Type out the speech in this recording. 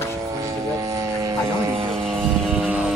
I know you do.